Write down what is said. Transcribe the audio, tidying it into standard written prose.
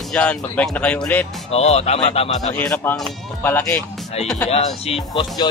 Diyan, magbike na kayo ulit. Oo, tama. Mahirap ang pagpalaki. Ayan, si Boss Joe.